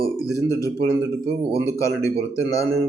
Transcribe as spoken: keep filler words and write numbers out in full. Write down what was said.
ಇದರಿಂದ ಡ್ರಿಪ್ಪರಿಂದ ಡ್ರಿಪ್ಪರ್ ಒಂದು ಕಾಲು ಅಡಿ ಬರುತ್ತೆ. ನಾನೇನು.